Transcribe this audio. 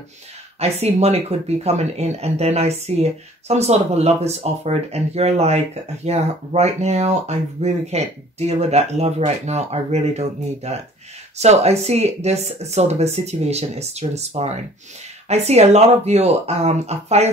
I see money could be coming in, and then I see some sort of a love is offered, and you're like, yeah, right now, I really can't deal with that love right now. I really don't need that. So I see this sort of a situation is transpiring. I see a lot of you, a fire